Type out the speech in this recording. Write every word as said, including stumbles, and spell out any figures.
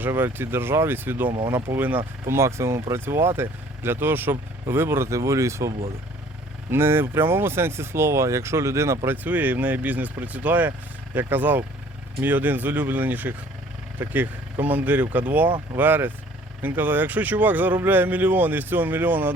Живе в цій державі свідомо, вона повинна по максимуму працювати для того, щоб вибороти волю і свободу. Не в прямому сенсі слова, якщо людина працює і в неї бізнес процвітає, як казав мій один з улюбленіших таких командирів К два, Верес, він казав, якщо чувак заробляє мільйон і з цього мільйона